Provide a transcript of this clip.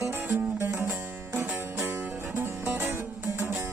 (no speech)